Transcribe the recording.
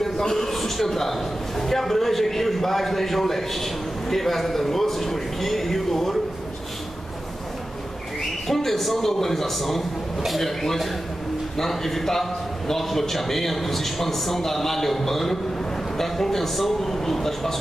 Ambiental sustentável, que abrange aqui os bairros da região leste, que é Várzea das Louças, Muriqui, Rio do Ouro. Contenção da urbanização, a primeira coisa, né? Evitar novos loteamentos, expansão da malha urbana, da contenção da espaço.